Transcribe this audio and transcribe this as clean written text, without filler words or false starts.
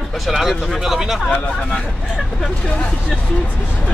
باشا العدد تمام، يلا بينا. يلا تمام.